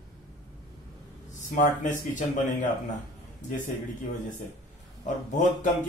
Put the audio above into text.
Smartness kitchen बनेगा अपना ये सेगड़ी की वजह से, और बहुत कम।